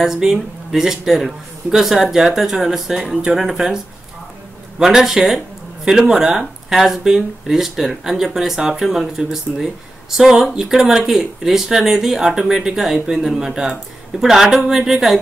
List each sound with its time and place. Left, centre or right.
0.0 s speech: centre